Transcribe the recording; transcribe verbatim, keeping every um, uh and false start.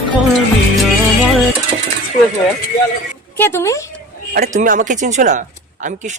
Excuse me. কে তুমি? আরে তুমি আমাকে চিনছো না? আমি কৃষ্ণ।